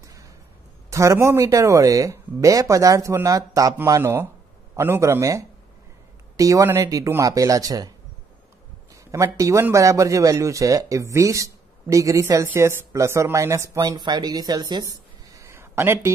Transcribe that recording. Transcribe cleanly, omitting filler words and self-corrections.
Thermometer વડે બે પદાર્થોના તાપમાનો અનુક્રમે T1 અને T2 માપેલા છે. એમાં T1 બરાબર જે વેલ્યુ છે એ 20 degree Celsius plus or minus 0.5 degree Celsius અને ટી.